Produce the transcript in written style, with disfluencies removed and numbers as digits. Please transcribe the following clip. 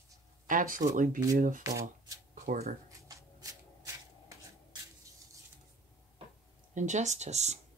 Absolutely beautiful quarter. Ingestus.